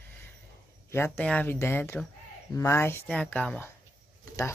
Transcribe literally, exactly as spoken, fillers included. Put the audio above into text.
Já tem ave dentro, mas tenha calma. Tá.